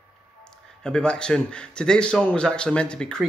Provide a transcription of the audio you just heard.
I'll be back soon. Today's song was actually meant to be Creep.